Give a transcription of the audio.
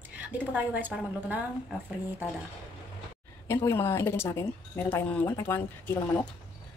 Dito po tayo guys para magluto ng afritada. Yan po yung mga ingredients natin. Meron tayong 1.1 kilo ng manok.